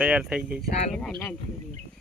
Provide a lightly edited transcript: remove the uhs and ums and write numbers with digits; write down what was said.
તૈયાર થઈ ગઈ છે.